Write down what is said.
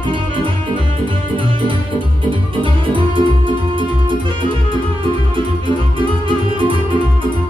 (no speech)